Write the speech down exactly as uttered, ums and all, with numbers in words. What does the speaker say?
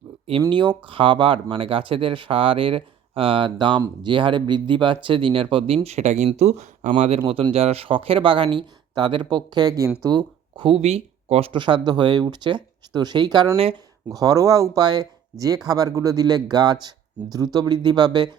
এমনিও খাবার মানে গাছেদের সারের দাম যে হারে বৃদ্ধি পাচ্ছে দিনের পর দিন, সেটা কিন্তু আমাদের মতন যারা শখের বাগানি তাদের পক্ষে কিন্তু খুবই কষ্টসাধ্য হয়ে উঠছে। তো সেই কারণে ঘরোয়া উপায়ে যে খাবারগুলো দিলে গাছ দ্রুত বৃদ্ধি পাবে।